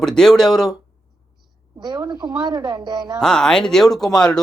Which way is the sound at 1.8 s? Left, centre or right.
Right.